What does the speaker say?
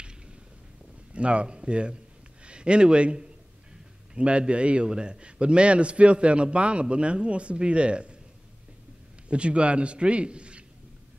No, yeah. Anyway, might be an A over that. But man is filthy and abominable. Now, who wants to be that? But you go out in the street.